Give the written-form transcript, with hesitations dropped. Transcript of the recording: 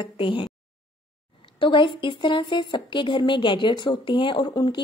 सकते हैं। तो गाइस इस तरह से सबके घर में गैजेट्स होते हैं और उनकी